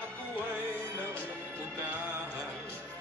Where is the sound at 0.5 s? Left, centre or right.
Right.